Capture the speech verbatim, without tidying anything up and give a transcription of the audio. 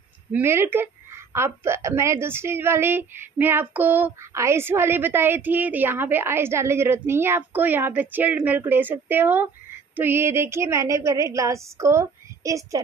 Milk. आप मैंने दूसरी वाली में आपको आइस वाली बताई थी, तो यहाँ पे आइस डालने की ज़रूरत नहीं है आपको, यहाँ पे चिल्ड मिल्क ले सकते हो। तो ये देखिए मैंने पहले ग्लास को इस तरह।